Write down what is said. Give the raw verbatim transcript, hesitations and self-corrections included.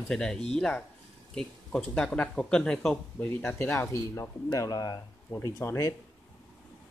Phải để ý là cái của chúng ta có đặt có cân hay không, bởi vì đặt thế nào thì nó cũng đều là một hình tròn hết.